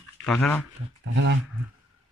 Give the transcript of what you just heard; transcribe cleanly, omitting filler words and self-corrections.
打开了。打开了。